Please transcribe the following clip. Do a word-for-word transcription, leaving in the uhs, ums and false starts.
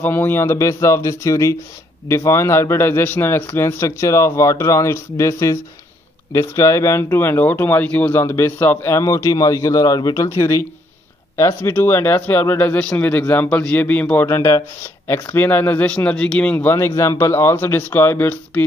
Ammonia on the basis of this theory. Define hybridization and explain structure of water on its basis. Describe N two and O two molecules on the basis of M O T molecular orbital theory. S P two and S P hybridization with examples, ये भी important है। Explain ionization energy giving one example, also describe its.